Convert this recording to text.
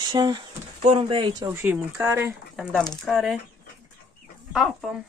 Așa, porumbei aici au și mâncare, le-am dat mâncare, apă.